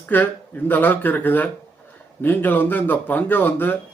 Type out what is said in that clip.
இந்த அளவுக்கு இருக்குது. நீங்கள் வந்து இந்த பங்கை வந்து